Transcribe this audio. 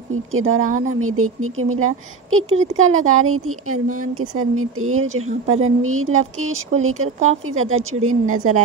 Feed के दौरान हमें देखने को मिला कि कृतिका लगा रही थी अरमान के सर में तेल, जहां पर रणवीर लवकेश को लेकर काफ़ी ज़्यादा चिढ़े नजर आए।